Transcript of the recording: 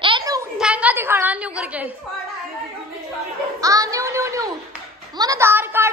A new ठेंगा दिखाना new करके। हाँ, new new new. मन आधार कार्ड।